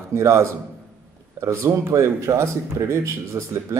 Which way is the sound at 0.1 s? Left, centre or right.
Right.